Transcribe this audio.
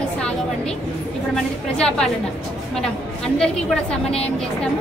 సాగవండి. ఇప్పుడు మనది ప్రజాపాలన, మనం అందరికీ కూడా సమన్వయం చేస్తాము.